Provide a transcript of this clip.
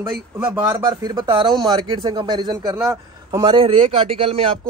भाई मैं बार बार फिर बता रहा हूँ, मार्केट से कंपैरिजन करना, हमारे हर एक आर्टिकल में आपको।